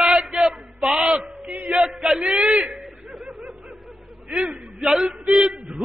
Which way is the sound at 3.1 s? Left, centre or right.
Centre.